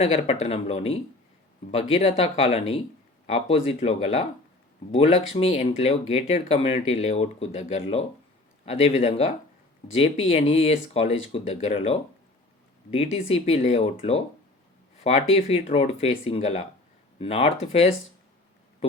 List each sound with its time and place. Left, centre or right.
0.0 s speech: left
15.0 s speech: left